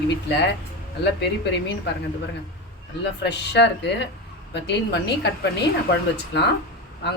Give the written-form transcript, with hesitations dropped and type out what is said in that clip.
வீட்டில் நல்லா பெரிய பெரிய மீன் பாருங்கள், இது பாருங்கள், நல்லா ஃப்ரெஷ்ஷாக இருக்குது. இப்போ க்ளீன் பண்ணி கட் பண்ணி நான் குழம்பு வச்சுக்கலாம். வாங்க.